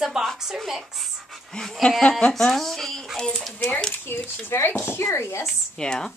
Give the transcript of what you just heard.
A boxer mix, and she is very cute. She's very curious. Yeah.